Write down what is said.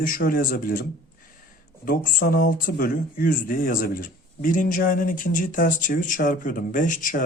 Şöyle yazabilirim. 96 bölü 100 diye yazabilirim. Birinci aynen ikinciyi ters çevir çarpıyordum. 5 çarpı.